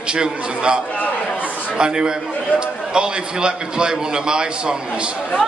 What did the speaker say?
Tunes and that. And he went, only if you let me play one of my songs.